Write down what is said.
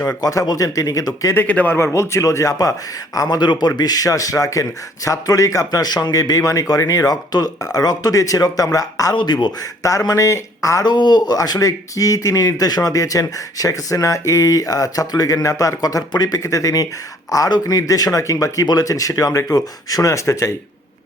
সঙ্গে কথা বলছেন, তিনি কিন্তু কেঁদে কেঁদে বারবার বলছিল যে আপা, আমাদের উপর বিশ্বাস রাখেন, ছাত্রলীগ আপনার সঙ্গে বেইমানি করেনি, রক্ত রক্ত দিয়েছে, রক্ত আমরা আরও দিব। তার মানে আরও আসলে কি তিনি নির্দেশনা দিয়েছেন শেখ হাসিনা এই ছাত্রলীগের নেতার কথার পরিপ্রেক্ষিতে তিনি আরও নির্দেশনা কিংবা কি বলেছেন সেটিও আমরা একটু শুনে আসতে চাই।